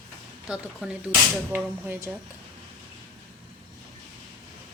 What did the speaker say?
ততক্ষণে দুধটা গরম হয়ে যাক।